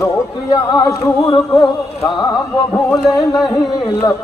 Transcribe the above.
किया आशूर को काम वो भूले नहीं।